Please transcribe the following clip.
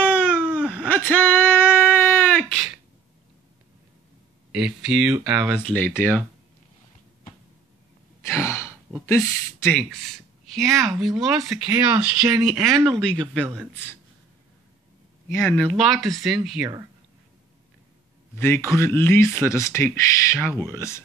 Attack! A few hours later. Well, this stinks. Yeah, we lost the Chaos Jenny and the League of Villains. Yeah, and they locked us in here. They could at least let us take showers.